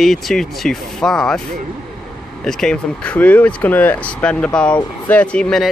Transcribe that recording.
225 This came from Crewe. It's going to spend about 13 minutes.